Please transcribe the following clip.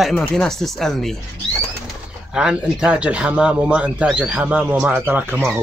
دائما في ناس تسألني عن إنتاج الحمام وما إنتاج الحمام وما أدراك ما هو.